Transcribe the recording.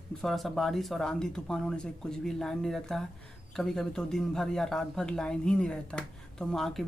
थोड़ा सा बारिश और आंधी तूफान होने से कुछ भी लाइन नहीं रहता है। कभी कभी तो दिन भर या रात भर लाइन ही नहीं रहता है। तो हम आके।